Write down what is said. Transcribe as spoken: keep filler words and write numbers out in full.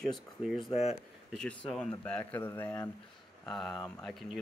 Just clears that. It's just so in the back of the van, um, I can